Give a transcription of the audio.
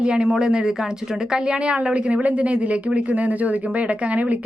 കല്യാണി മോൾ എന്ന് എഴുതി കാണിച്ചിട്ടുണ്ട്. കല്യാണിയാണല്ലോ വിളിക്കുന്നത്, ഇവളെന്തിനാ ഇതിലേക്ക് വിളിക്കുന്നത് എന്ന് ചോദിക്കുമ്പോൾ ഇടയ്ക്ക് അങ്ങനെ.